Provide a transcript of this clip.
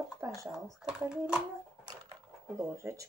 Пожалуйста, балерина. Ложечка.